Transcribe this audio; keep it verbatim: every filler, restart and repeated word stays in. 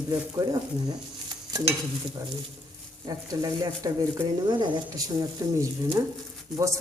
করে আপনারা রেখে দিতে পারবেন। একটা লাগলে একটা বের করে নেবেন, আর একটার সঙ্গে একটা মিশবে না। বছর।